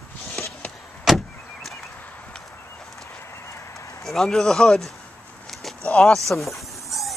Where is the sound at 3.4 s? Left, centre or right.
Left.